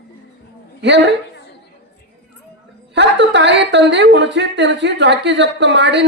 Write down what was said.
ಏನ್ರಿ? ಹೆತ್ತು ತಾಯಿ ತಂದೆ ಉಣಸಿ ತಿನ್ಸಿ ಜಾಕಿ ಜಪ್ತ ಮಾಡಿ.